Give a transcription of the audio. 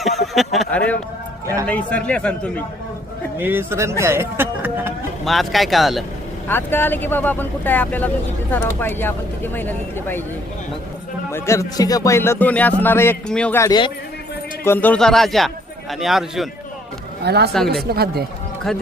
अरे, यांना विसरले असाल तुम्ही. मी विसरेन काय? मग आज काय कळालं? आज कळालं की बाबा आपण कुठं आहे, आपल्याला अजून किती सराव पाहिजे, आपण किती मेहनत घेतली पाहिजे. मग घरची का पहिलं दोन्ही असणार एकमेव गाडी आहे, कंदूरचा राजा आणि अर्जुन. चांगले. खाद्य.